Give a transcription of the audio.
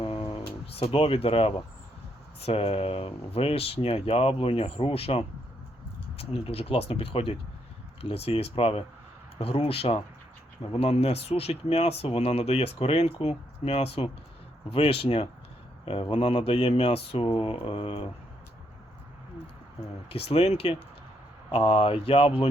Садові дерева. Це вишня, яблуня, груша. Вони дуже класно підходять для цієї справи. Груша, вона не сушить м'ясо, вона надає скоринку м'ясу. Вишня, вона надає м'ясу кислинки, а яблуня.